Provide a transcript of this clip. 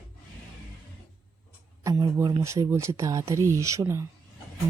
আমার বরমশাই বলছে তাড়াতাড়ি এসো না।